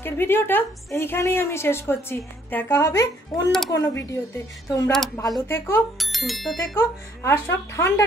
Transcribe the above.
আজকের ভিডিওটা এইখানেই আমি শেষ করছি। দেখা হবে অন্য কোনো ভিডিওতে। তোমরা ভালো থেকো, সুস্থ থেকো, আর সব ঠান্ডা।